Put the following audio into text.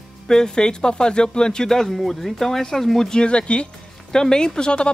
Perfeito para fazer o plantio das mudas. Então essas mudinhas aqui também o pessoal tava